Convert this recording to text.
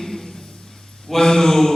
Cuando